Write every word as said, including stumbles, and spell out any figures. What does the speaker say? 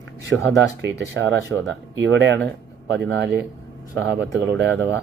Shuhada street, ഷാറ Shuhada. ഇവിടെയാണ് പതിനാല് സ്വഹാബത്തുകളുടെ അഥവാ.